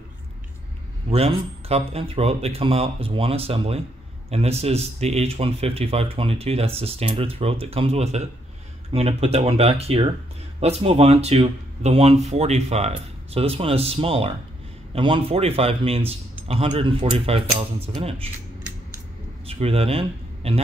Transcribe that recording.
Rim, cup, and throat, they come out as one assembly. And this is the H155-22, that's the standard throat that comes with it. I'm going to put that one back here. Let's move on to the 145. So this one is smaller, and 145 means 145 thousandths of an inch. Screw that in. And